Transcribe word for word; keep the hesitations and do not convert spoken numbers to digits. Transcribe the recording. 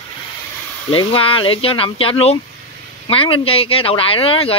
Liền qua liền cho nằm trên luôn. Máng lên cây cái đầu đài đó, đó rồi.